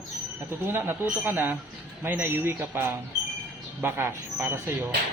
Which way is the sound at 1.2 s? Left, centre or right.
Right.